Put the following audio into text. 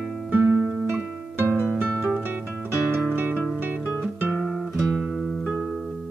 (no speech)